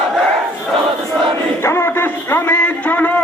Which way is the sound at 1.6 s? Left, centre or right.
Left.